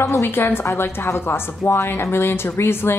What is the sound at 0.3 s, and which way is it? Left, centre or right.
Speech, left.